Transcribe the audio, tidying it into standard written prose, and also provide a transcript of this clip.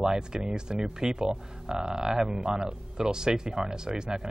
Lights, getting used to new people. I have him on a little safety harness so he's not going